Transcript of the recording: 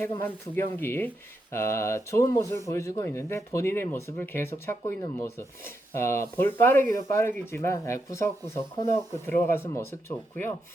최근 한 두 경기 좋은 모습을 보여주고 있는데 본인의 모습을 계속 찾고 있는 모습. 볼 빠르기도 빠르기지만 구석구석 코너 들어가서 모습 좋고요.